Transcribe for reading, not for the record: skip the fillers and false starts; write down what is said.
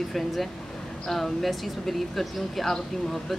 Friends हैं। मैं इस चीज़ पर बिलीव करती हूँ कि आप अपनी मोहब्बत।